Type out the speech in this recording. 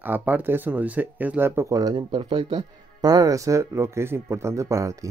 Aparte de eso nos dice, es la época del año perfecta para hacer lo que es importante para ti.